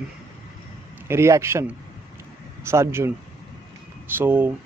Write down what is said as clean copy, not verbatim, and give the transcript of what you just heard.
Reaction 7 June. So.